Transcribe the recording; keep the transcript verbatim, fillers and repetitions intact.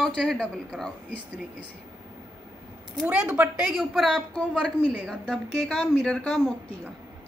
चाहे डबल कराओ, इस तरीके से पूरे दुपट्टे के ऊपर आपको वर्क मिलेगा, दबके का, मिरर का, मोती का।